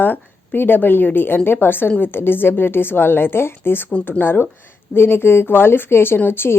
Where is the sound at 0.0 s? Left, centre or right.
Left.